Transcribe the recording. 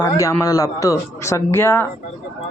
भाग्य आम्हाला लाभतं. सगळ्या.